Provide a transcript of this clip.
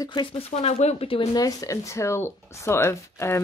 The Christmas one, I won't be doing this until sort of